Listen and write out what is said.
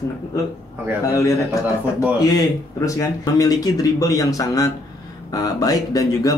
Lu kalau lihat total football. Iya, terus kan memiliki dribble yang sangat baik dan juga.